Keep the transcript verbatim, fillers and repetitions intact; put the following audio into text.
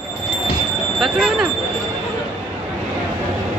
पकड़ो ना।